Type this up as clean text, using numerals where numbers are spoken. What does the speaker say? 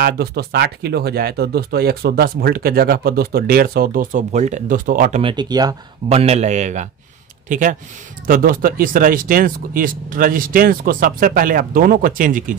दोस्तों 60 किलो हो जाए तो दोस्तों 110 वोल्ट के जगह पर दोस्तों 150-200 वोल्ट दोस्तों ऑटोमेटिक यह बनने लगेगा। ठीक है, तो दोस्तों इस रेजिस्टेंस को सबसे पहले आप दोनों को चेंज कीजिए।